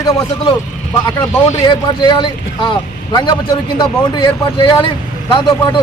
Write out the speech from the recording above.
వసతులు అక్కడ బౌండరీ ఏర్పాటు చేయాలి. రంగప్ప చెరువు కింద బౌండరీ ఏర్పాటు చేయాలి. దాంతోపాటు.